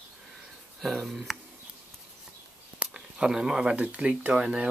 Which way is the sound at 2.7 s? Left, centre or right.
Centre.